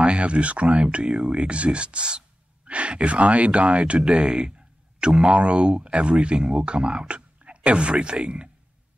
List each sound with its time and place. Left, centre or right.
0.0 s speech: right